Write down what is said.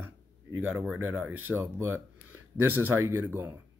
You got to work that out yourself. But this is how you get it going.